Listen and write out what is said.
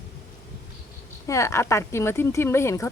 เนี่ยเอาตัดกิ่งมาทิ่มๆแล้วเห็นเขา